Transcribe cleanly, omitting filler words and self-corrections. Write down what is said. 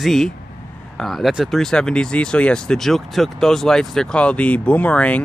That's a 370Z. So yes, the Juke took those lights. They're called the Boomerang.